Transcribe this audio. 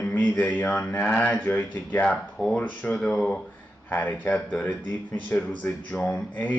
می‌ده یا نه، جایی که gap پر شد و حرکت داره deep می‌شه. روز جمعه.